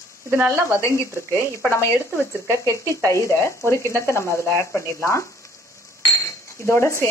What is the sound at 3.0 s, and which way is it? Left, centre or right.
Speech, left.